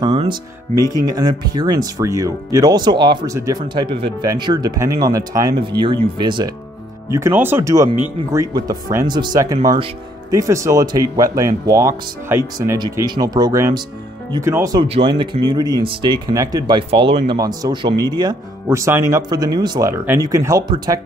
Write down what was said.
Terns making an appearance for you. It also offers a different type of adventure depending on the time of year you visit. You can also do a meet and greet with the Friends of Second Marsh. They facilitate wetland walks, hikes, and educational programs. You can also join the community and stay connected by following them on social media or signing up for the newsletter. And you can help protect